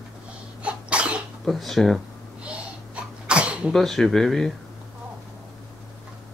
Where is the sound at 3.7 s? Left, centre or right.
Centre.